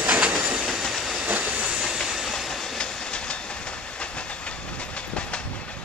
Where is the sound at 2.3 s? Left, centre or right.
Centre.